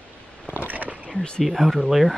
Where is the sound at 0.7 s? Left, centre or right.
Right.